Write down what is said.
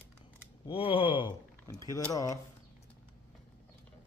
Whoa! And peel it off.